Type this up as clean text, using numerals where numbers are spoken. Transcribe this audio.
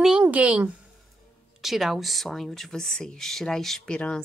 Ninguém tirar o sonho de vocês, tirar a esperança.